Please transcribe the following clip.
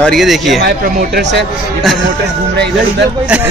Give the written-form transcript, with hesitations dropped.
और ये देखिए हमारे प्रमोटर्स है, ये प्रमोटर्स घूम रहे हैं इधर उधर।